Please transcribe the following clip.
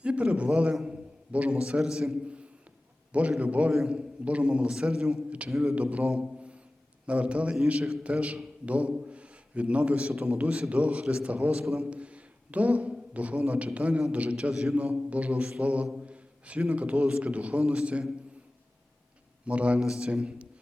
І перебували в Божому серці, Божій любові, Божому милосердю і чинили добро, навертали інших теж до віднови в Святому Дусі, до Христа Господа, до духовного читання, до життя згідно Божого Слова, згідно католицької духовності, моральності.